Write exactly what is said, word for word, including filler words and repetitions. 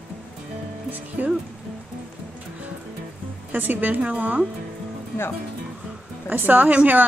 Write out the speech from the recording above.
He's cute. Has he been here long? No. I saw him here.